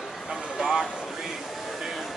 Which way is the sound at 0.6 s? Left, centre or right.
Centre.